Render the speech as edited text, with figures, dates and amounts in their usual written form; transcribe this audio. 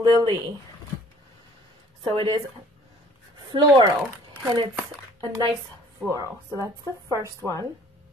Lily. So it is floral, and it's a nice floral. So that's the first one.